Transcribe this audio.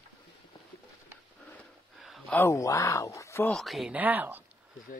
Oh wow, fucking hell.